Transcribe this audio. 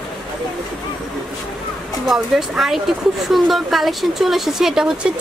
Wow viewers, আরেকটি খুব সুন্দর কালেকশন চলে এসেছে। এটা হচ্ছে